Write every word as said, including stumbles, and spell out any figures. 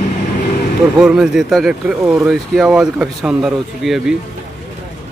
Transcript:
Performance देता है tractor और इसकी आवाज़ काफ़ी शानदार हो चुकी है अभी।